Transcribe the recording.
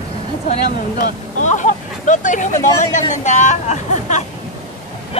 전에 한번 운전. 너 또 이러면 너만 잡는다.